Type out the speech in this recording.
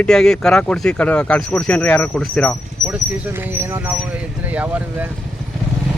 ರೀತಿಯಾಗಿ ಕರ ಕೊಡಿಸಿ, ಕಡ್ಸ್ಕೊಡ್ಸಿ ಅಂದರೆ ಯಾರು ಕೊಡಿಸ್ತೀರಾ? ಕೊಡಿಸ್ತೀವಿ ಸ್ವಾಮಿ, ಏನೋ ನಾವು ಇದ್ರೆ ಯಾವಾರುವೆ.